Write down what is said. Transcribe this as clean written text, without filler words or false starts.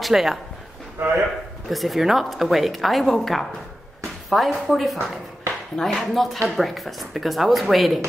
Leia? Yeah. Because if you're not awake, I woke up 5:45 and I have not had breakfast because I was waiting.